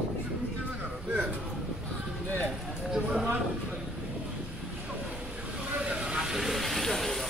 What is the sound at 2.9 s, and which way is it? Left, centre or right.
Speech, centre.